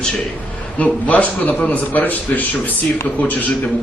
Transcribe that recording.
Речей. Ну, важко, напевно, заперечити, що всі, хто хоче жити в